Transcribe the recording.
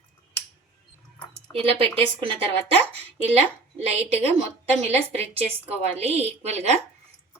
ఇలా పెట్టేసుకున్న తర్వాత ఇలా లైట్గా మొత్తం ఇలా స్ప్రెడ్ చేసుకోవాలి ఈక్వల్గా.